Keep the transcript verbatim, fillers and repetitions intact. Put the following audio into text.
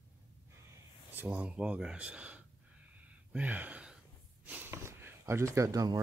It's a long fall, guys. Yeah. I just got done working.